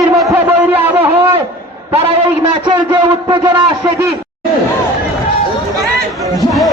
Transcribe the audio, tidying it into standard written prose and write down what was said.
মধ্যে বৈরী আবহাওয়ায় তারা এই ম্যাচের যে উত্তেজনা সেটি।